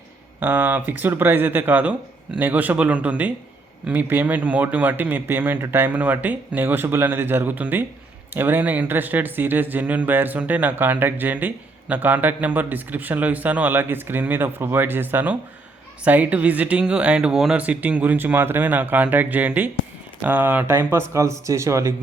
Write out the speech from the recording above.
Fixed price అయితే కాదు, negotiable ఉంటుంది. మీ పేమెంట్ మోడ్ని బట్టి, మీ పేమెంట్ టైంని బట్టి నెగోషియబుల్ అనేది జరుగుతుంది. ఎవరైనా interested, serious, genuine buyers ఉంటే నాకు కాంటాక్ట్ చేయండి. నా కాంటాక్ట్ నెంబర్ డిస్క్రిప్షన్లో ఇస్తాను, అలాగే స్క్రీన్ మీద ప్రొవైడ్ చేస్తాను. Site visiting and owner sitting గురించి మాత్రమే నాకు కాంటాక్ట్ చేయండి. టైంపాస్ కాల్స్ చేసే వాళ్ళు.